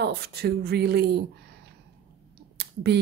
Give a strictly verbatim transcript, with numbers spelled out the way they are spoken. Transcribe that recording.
To really be.